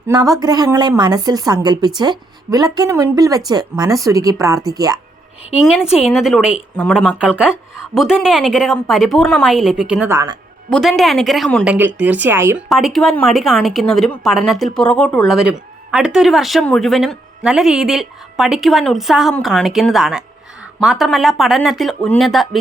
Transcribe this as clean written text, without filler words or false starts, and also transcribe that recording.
നവഗ്രഹങ്ങളെ മനസ്സിൽ സങ്കല്പിച്ച് വിളക്കിന് മുൻപിൽ വെച്ച് മനസ്സുരുകി പ്രാർത്ഥിക്കുക. ഇങ്ങനെ ചെയ്യുന്നതിലൂടെ നമ്മുടെ മക്കൾക്ക് ബുധന്റെ അനുഗ്രഹം പരിപൂർണമായി ലഭിക്കുന്നതാണ്. ബുധന്റെ അനുഗ്രഹമുണ്ടെങ്കിൽ തീർച്ചയായും പഠിക്കുവാൻ മടി കാണിക്കുന്നവരും പഠനത്തിൽ പുറകോട്ടുള്ളവരും അടുത്തൊരു വർഷം മുഴുവനും നല്ല രീതിയിൽ പഠിക്കുവാൻ ഉത്സാഹം കാണിക്കുന്നതാണ്. മാത്രമല്ല, പഠനത്തിൽ ഉന്നത